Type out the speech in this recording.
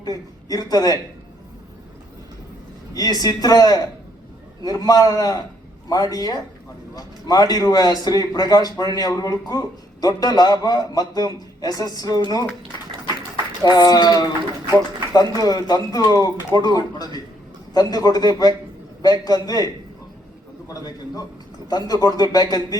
ಇರ್ತದೆ. ಈ ಚಿತ್ರ ನಿರ್ಮಾಣ ಮಾಡಿರುವ ಶ್ರೀ ಪ್ರಕಾಶ್ ಪಳನಿ ಅವರುಗಳಿಗೂ ದೊಡ್ಡ ಲಾಭ ಮತ್ತು ಯಶಸ್ಸನ್ನು ತಂದು ಕೊಡದೆ ಬೇಕಂದು. ತಂದು ಕೊಡಬೇಕೆಂದು. ತಂದು ಕೊಡದೆ ಬೇಕೆಂದು.